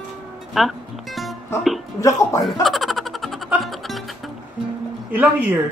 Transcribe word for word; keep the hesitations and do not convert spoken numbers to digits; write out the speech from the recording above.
Ha? Ha? Diyan ka pala. Ilang years?